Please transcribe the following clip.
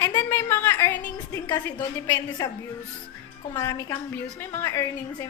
And then may mga earnings din kasi doon, depende sa views. Kung marami kang views, may mga earnings.